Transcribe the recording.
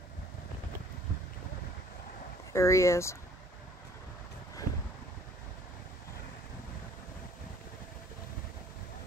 There he is.